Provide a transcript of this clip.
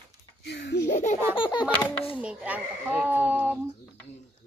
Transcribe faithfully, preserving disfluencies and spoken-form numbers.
ក្តាមខ្មៅមានក្តាមក្រហម។